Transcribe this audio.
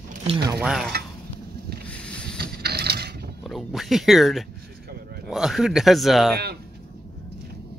Oh, wow. What a weird. She's coming right Well, who does